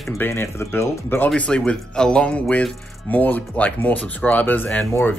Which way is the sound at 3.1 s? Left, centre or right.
Left.